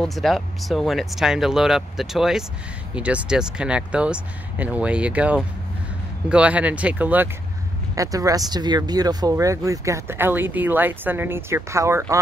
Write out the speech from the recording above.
Holds it up so when it's time to load up the toys, you just disconnect those and away you go. Go ahead and take a look at the rest of your beautiful rig. We've got the LED lights underneath your power on.